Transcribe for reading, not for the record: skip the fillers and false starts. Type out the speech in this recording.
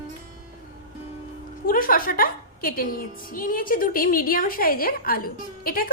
পুরো শসাটা কেটে নিয়েছি। নিয়ে নিয়েছি দুটি মিডিয়াম সাইজের আলু, এটাকে।